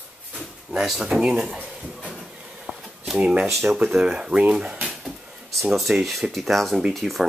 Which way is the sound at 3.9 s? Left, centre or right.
Centre.